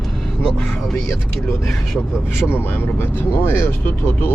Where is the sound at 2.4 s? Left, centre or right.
Left.